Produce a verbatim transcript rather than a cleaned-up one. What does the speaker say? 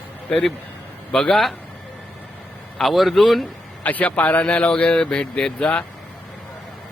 तरी बघा, आवर्जून अशा पारायणाला वगैरे भेट देत जा.